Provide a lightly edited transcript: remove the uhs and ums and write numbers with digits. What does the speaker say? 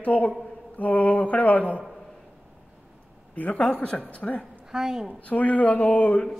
彼は理学博士なんですかね。はい。そういう。